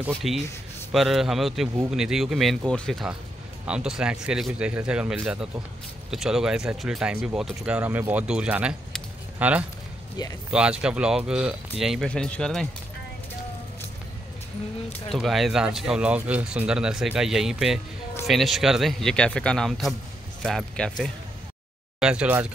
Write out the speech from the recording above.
को थी, पर हमें उतनी भूख नहीं थी क्योंकि मेन कोर्स ही था। हम तो स्नैक्स के लिए कुछ देख रहे थे, अगर मिल जाता तो। तो चलो guys, actually time भी बहुत हो चुका है और हमें बहुत दूर जाना है, है ना? Yes. तो आज का व्लॉग यहीं पे फिनिश कर दें। तो गाइस आज का व्लॉग सुंदर नर्सरी का यहीं पे फिनिश कर दें। ये कैफ़े का नाम था fab cafe. Guys चलो आज।